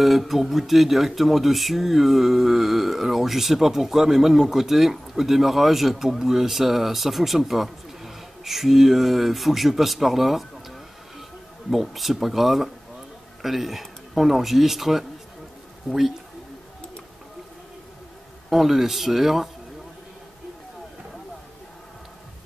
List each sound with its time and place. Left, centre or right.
0.0 s speech: centre
11.7 s speech: centre
18.5 s speech: centre